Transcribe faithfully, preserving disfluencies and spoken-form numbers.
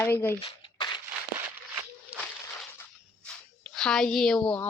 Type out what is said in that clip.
આવી ગઈ. હા, એવો.